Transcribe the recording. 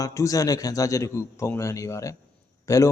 ထူးဆန်းတဲ့ခံစားချက်တစ်ခုဖုံးလွှမ်းနေပါတယ်။ဘယ်လို